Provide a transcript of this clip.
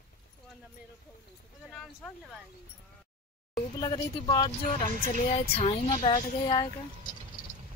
धूप लग रही थी बहुत जोर, हम चले आए छाई में बैठ गए आए का।